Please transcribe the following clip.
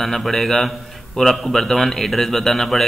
बताना पड़ेगा और आपको वर्तमान एड्रेस बताना पड़ेगा।